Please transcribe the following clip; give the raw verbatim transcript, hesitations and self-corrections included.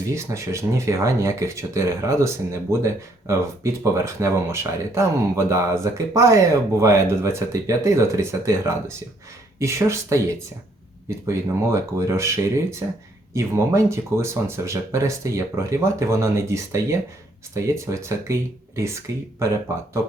Звісно, що ж ніфіга ніяких чотири градуси не буде в підповерхневому шарі. Там вода закипає, буває до двадцяти п'яти, до тридцяти градусів. І що ж стається? Відповідно, молекули розширюються, і в моменті, коли сонце вже перестає прогрівати, воно не дістає, стається ось такий різкий перепад. Тобто